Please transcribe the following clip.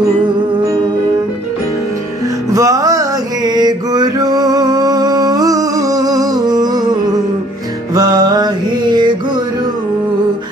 Waheguru Waheguru.